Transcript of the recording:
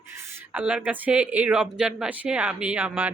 আল্লাহর কাছে এই রমজান মাসে আমি আমার।